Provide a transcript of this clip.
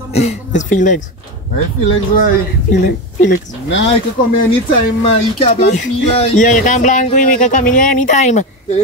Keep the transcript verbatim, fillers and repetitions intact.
It's Felix. Hey, Felix, why? Felix, Felix. Nah, you can come here anytime, man. You can't blank me, man. Yeah, you can't blank me. We can come in here anytime.